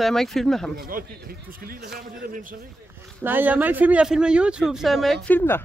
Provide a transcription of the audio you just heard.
Jeg må ikke filme ham. Du skal lige lade være med det der vimseri. Nej, jeg må ikke filme. Jeg filmer YouTube, så jeg må ikke filme dig.